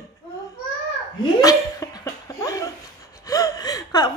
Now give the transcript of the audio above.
Kak.